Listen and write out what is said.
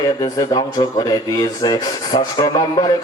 দিয়েছে, ধ্বংস করে দিয়েছে। ষষ্ঠ নম্বরে।